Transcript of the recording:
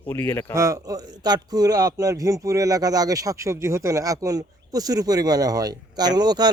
পলি এলাকা। হ্যাঁ, কাঠখুর আপনার ভীমপুর এলাকাতে আগে শাকসবজি হতো না, এখন প্রচুর পরিমাণে হয়, কারণ ওখানে।